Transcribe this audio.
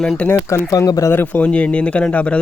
అంటేనే కన్ఫామ్గా బ్రదర్కి ఫోన్ చేయండి. ఎందుకంటే ఆ బ్రదర్.